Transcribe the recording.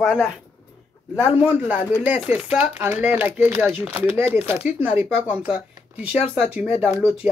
Voilà. L'almond là, le lait, c'est ça en lait là que j'ajoute. Le lait de ça. Si tu n'arrives pas comme ça, tu cherches ça, tu mets dans l'eau, tu